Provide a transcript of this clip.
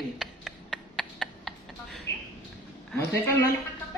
Maksudnya kan nanti.